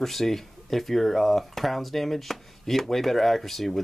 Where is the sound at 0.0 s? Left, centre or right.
Centre.